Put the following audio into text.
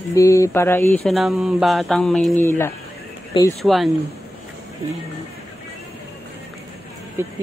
Di Paraiso ng Batang Maynila. Phase 1. Ayan.